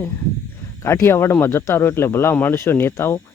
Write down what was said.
કાઠિયાવાડમાં જતા રહો એટલે ભલા માણસો નેતાઓ.